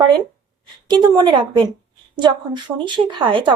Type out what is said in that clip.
পারেন। কিন্তু মনে রাখবেন, যখন শনি শেখায়।